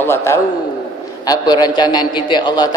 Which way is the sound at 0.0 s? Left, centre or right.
Centre.